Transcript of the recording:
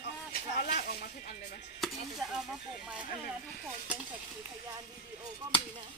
เอารากออกมาทุกอันเลยไหม จินจะเอามาปลูกใหม่ให้นะทุกคน เป็นสักขีพยาน วิดีโอก็มีนะ